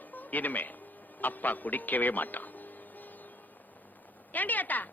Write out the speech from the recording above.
இனிமே அப்பா குடிக்கவே மாட்டான். ஏண்டி ஆத்தா?